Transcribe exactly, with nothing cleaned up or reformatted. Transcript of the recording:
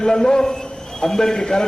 ఇళ్లలో అందరికీ కరెంట్.